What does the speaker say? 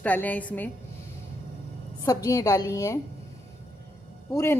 डाले हैं इसमें, सब्जियां डाली हैं, पूरे।